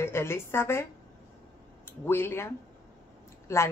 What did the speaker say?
Elizabeth, William, la